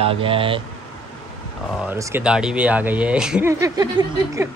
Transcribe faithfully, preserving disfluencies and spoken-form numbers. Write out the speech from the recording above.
आ गया है और उसके दाढ़ी भी आ गई है।